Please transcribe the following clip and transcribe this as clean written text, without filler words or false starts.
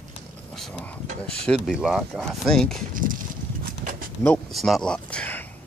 So that should be locked, I think. Nope, it's not locked.